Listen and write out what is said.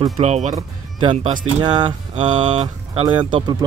blower, dan pastinya kalau yang double blower.